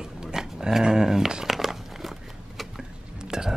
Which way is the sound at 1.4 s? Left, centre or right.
Centre.